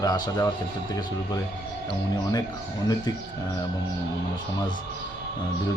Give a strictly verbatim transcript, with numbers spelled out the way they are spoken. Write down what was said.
আসা যাওয়ার ক্ষেত্রে থেকে শুরু করে এবং উনি অনেক অনৈতিক এবং মানে সমাজ বিরোধী।